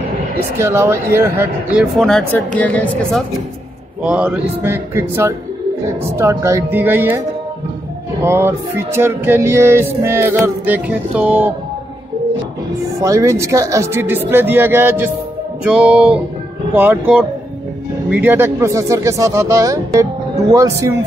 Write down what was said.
इसके अलावा earphone headset दिया गया है इसके साथ, और इसमें quick start guide दी गई है। और फीचर के लिए इसमें अगर देखें तो 5 इंच का HD display दिया गया है, जो quad core MediaTek processor के साथ आता है। Dual SIM.